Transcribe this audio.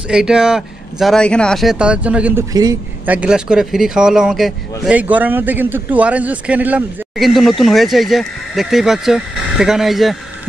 এইটা যারা এখানে আসে তাদের জন্য কিন্তু ফ্রি, এক গ্লাস করে ফ্রি খাওয়ালো আমাকে। এই গরমের মধ্যে কিন্তু একটু অরেঞ্জ জুস খেয়ে নিলাম, কিন্তু নতুন হয়েছে, এই যে দেখতেই পাচ্ছ এখানে এই যে।